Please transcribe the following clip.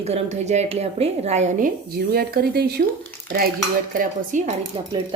ગરમ થઈ જાય એટલે આપણે રાઈ અને જીરું એડ કરી દઈશું. રાઈ જીરું એડ કર્યા પછી આ રીતના પ્લેટ.